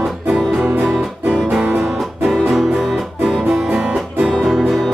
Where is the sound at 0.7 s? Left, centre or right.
Right.